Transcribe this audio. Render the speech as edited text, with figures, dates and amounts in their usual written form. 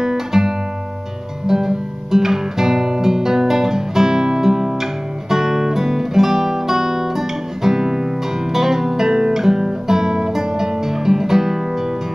(no speech)